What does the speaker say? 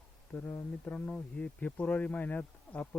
तर मित्रांनो, हे फेब्रुवारी महिन्यात आपण.